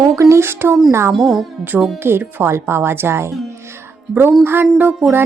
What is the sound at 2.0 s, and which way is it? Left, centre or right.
A woman's voice, right.